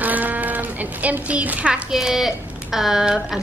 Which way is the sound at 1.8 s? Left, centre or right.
Centre.